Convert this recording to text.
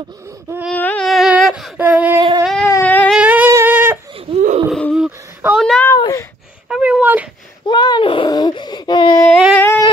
Oh no! Everyone, run!